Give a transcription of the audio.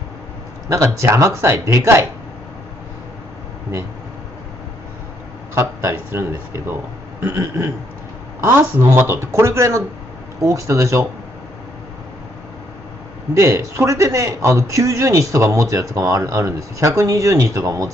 なんか邪魔くさい、でかい。ね。かったりするんですけど、アースノーマットってこれぐらいの大きさでしょ。で、それでね、90日とか持つやつとかもあるんですよ。120日とか持つ。